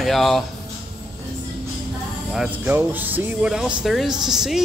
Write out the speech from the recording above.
Y'all, let's go see what else there is to see.